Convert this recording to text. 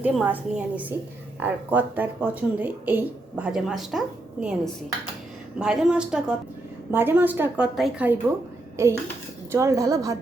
মাছ নিয়ে নিছি, আর কর্তার পছন্দে এই ভাজা মাছটা নিয়ে নিছি। ভাজা মাছটা কর্তাই খাইব এই জল ঢালা ভাত।